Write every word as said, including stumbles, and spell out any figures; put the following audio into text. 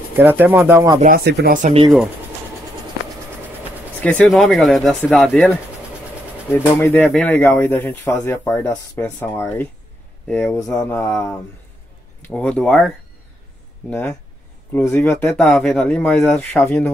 Quero até mandar um abraço aí pro nosso amigo. Esqueci o nome, galera, da cidade dele. Ele deu uma ideia bem legal aí da gente fazer a parte da suspensão ar aí. É, usando a, o rodoar, né? Inclusive eu até tava vendo ali, mas a chavinha do